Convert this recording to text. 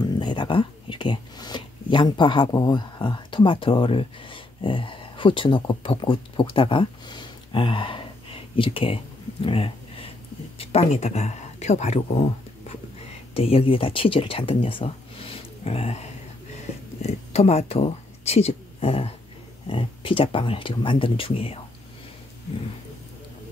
에다가 이렇게 양파하고 토마토를 후추 넣고 볶다가 이렇게 빵에다가 펴 바르고 이제 여기에다 치즈를 잔뜩 넣어서 토마토 치즈 피자빵을 지금 만드는 중이에요.